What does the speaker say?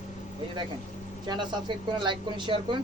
এই যে দেখেন, চ্যানেলটা সাবস্ক্রাইব করেন, লাইক করেন, শেয়ার করেন।